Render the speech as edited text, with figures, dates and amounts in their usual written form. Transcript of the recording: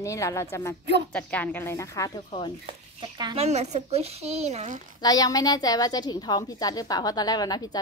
นี่เราจะมาจัดการกันเลยนะคะ ทุกคน จัดการ มันเหมือนสกุชชี่นะ เรายังไม่แน่ใจว่าจะถึงท้องพี่จัดหรือเปล่าเพราะตอนแรกเรานะพี่จัด